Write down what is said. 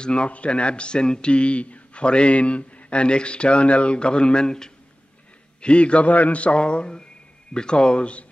Not an absentee, foreign and external government. He governs all because